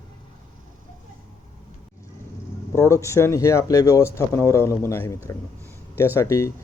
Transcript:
Production हे आपल्या व्यवस्थापनावर अवलंबून आहे मित्रांनो. त्यासाठी.